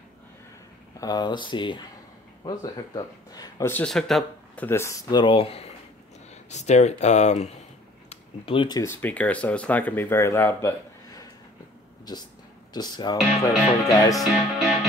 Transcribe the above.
Let's see, what was it hooked up? I was just hooked up to this little stereo Bluetooth speaker, so it's not going to be very loud, but just I'll play it for you guys.